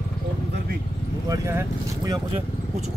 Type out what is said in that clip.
और उधर भी दो गाड़ियाँ हैं, वो यहाँ पर जो है कुछ।